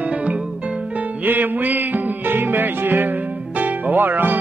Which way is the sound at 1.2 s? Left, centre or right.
Right.